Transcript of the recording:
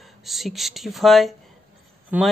65.